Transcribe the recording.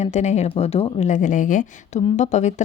ಅಂತಲೇ ಹೇಳ್ಬೋದು. ವೀಳ್ಯದೆಲೆಗೆ ತುಂಬ ಪವಿತ್ರ.